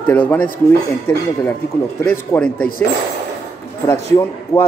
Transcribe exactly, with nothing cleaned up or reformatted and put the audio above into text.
Te los van a excluir en términos del artículo trescientos cuarenta y seis, fracción cuatro.